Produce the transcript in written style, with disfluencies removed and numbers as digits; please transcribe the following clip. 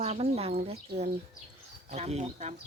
ว่ามันดังเหลือเกิน เอาที่